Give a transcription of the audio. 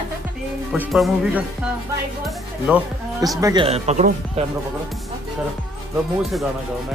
Pushpa movie का। लो इसमें क्या है, पकड़ो कैमरा पकड़ो, करो लो मुंह से गाना गाओ। मैं।